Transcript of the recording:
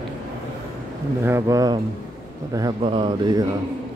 And they have the